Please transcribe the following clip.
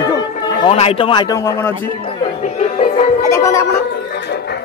କ'ଣ ଆଇଟମ୍ କ'ଣ କ'ଣ ଅଛି? ଦେଖନ୍ତୁ ଆପଣ।